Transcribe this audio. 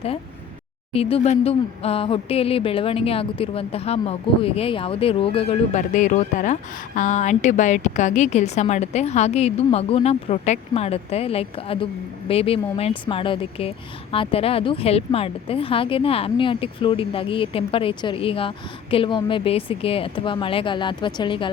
ಇದು ಬಂದು ಹೊಟ್ಟೆಯಲ್ಲಿ ಬೆಳವಣಿಗೆ ಆಗುತ್ತಿರುವಂತಹ ಮಗುವಿಗೆ ಯಾವುದೇ ರೋಗಗಳು ಬರದೇ ಇರೋ ಥರ ಆ್ಯಂಟಿಬಯೋಟಿಕ್ ಆಗಿ ಕೆಲಸ ಮಾಡುತ್ತೆ. ಹಾಗೆ ಇದು ಮಗುನ ಪ್ರೊಟೆಕ್ಟ್ ಮಾಡುತ್ತೆ, ಲೈಕ್ ಅದು ಬೇಬಿ ಮೂಮೆಂಟ್ಸ್ ಮಾಡೋದಕ್ಕೆ ಆ ಥರ ಅದು ಹೆಲ್ಪ್ ಮಾಡುತ್ತೆ. ಹಾಗೆಯೇ ಆಮ್ನಿಯಾಟಿಕ್ ಫ್ಲೂಡಿಂದಾಗಿ ಟೆಂಪರೇಚರ್ ಈಗ ಕೆಲವೊಮ್ಮೆ ಬೇಸಿಗೆ ಅಥವಾ ಮಳೆಗಾಲ ಅಥವಾ ಚಳಿಗಾಲ.